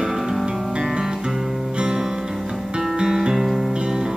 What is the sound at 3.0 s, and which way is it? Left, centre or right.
Music, right.